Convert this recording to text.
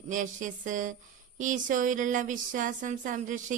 Ignatius ഈശോയിലുള്ള വിശ്വാസം സംരക്ഷിക്കാൻ.